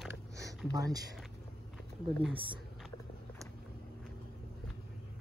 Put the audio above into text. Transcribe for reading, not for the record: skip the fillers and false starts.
Bunch. Goodness.